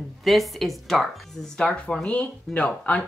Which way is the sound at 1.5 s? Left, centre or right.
Centre.